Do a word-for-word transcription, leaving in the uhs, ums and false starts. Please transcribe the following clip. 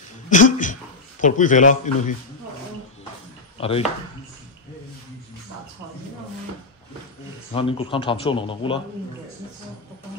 Phor pui vela inu hi. Are. Han in kut khan tham chuang nong nong ula.